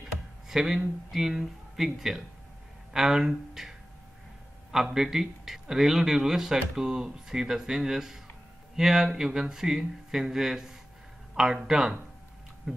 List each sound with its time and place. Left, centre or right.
0.5 s speech: centre
4.9 s speech: centre